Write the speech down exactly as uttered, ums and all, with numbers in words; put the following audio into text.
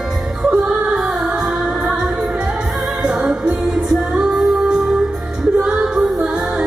กลับมีเธอ รักมา